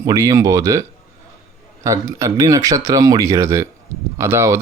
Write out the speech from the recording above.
முடியும் போது அக்னி நட்சத்திரம் முடிகிறது. அதாவது.